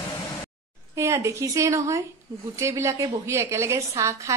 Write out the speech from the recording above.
এয়া দেখিছেই নহয়, গোটেইবিলাকে বহি একেলগে চাহ খাই।